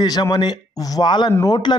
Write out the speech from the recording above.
చేశామని వాళ్ళ నోట్ల.